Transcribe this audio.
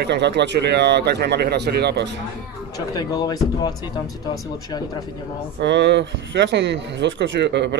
Ich tam zatlačili a tak sme mali hrať celý zápas. Čo k tej gólovej situácii, tam si to asi lepšie ani trafiť nemohol. Ja som zoskočil,